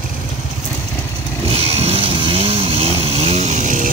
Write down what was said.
(no speech)